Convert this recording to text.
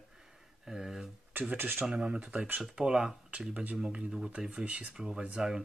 Czy wyczyszczone mamy tutaj przedpola, czyli będziemy mogli niedługo tutaj wyjść i spróbować zająć.